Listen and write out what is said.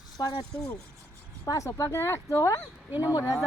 પણ તું પાછો પગ ના રાખતો હો, એને હું રજા.